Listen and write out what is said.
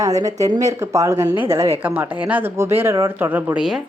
அதேமாதிரி தென்மேற்கு பால்கனிலையும் இதெல்லாம் வைக்க மாட்டோம். ஏன்னா அது குபேரரோட தொடர்புடைய.